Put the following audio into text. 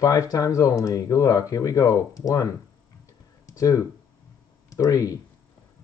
5 times only. Good luck. Here we go. 1, 2, 3,